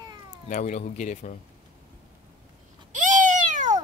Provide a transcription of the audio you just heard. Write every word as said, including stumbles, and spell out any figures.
Now we know who get it from. Ew!